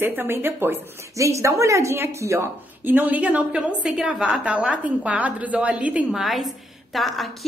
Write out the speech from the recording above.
Também depois. Gente, dá uma olhadinha aqui, ó. E não liga não, porque eu não sei gravar, tá? Lá tem quadros, ó, ali tem mais, tá? Aqui.